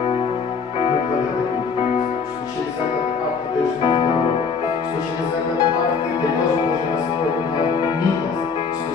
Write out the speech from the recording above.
Мы благодарим Тебя, Господь, что через этот акт Ты даешь нам здоровье, что через этот акт Ты даешь, Боже Господь, нам милость, что